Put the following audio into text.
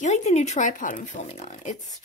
Do you like the new tripod I'm filming on? It's